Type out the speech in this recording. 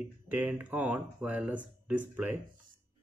Turned on wireless display.